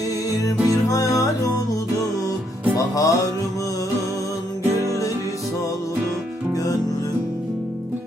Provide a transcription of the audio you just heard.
Bir hayal oldu, baharımın gülleri soldu, gönlüm.